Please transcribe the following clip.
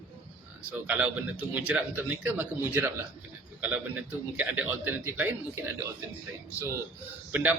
So kalau benda tu mujarab untuk mereka, maka mujarablah benda tu. Kalau benda tu mungkin ada alternatif lain, mungkin ada alternatif lain. So pendapat.